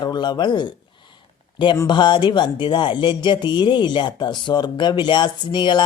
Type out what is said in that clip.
ഉള്ളവൾ. രംഭാതി Vandita, Lajja തീരെയില്ലാത്ത സ്വർഗവിലാസിനികളാ.